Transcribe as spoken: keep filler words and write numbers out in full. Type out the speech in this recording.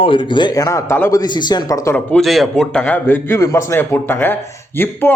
இருக்குது. ஏன்னா தளபதி sixty nine படத்தோட பூஜையை போட்டாங்க, வெகு விமர்சனையை போட்டாங்க. இப்போ.